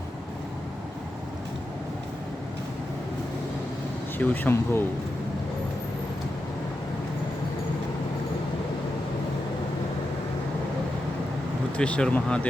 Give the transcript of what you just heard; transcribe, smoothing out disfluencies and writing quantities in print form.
Shivshambho. Bhuteshwar Mahadev.